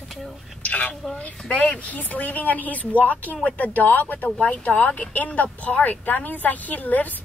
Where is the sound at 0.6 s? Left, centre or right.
Left.